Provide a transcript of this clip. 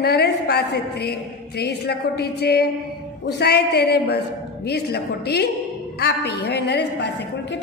નરેશ પાસે 23 લખોટી છે. ઉષાએ તેને બસ 20 લખોટી આપી. હવે નરેશ પાસે કુલ કેટલી?